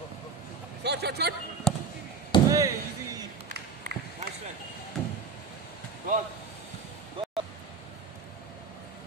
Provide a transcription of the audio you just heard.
Shot, shot, shot. Hey, easy. Nice try. Go. Go.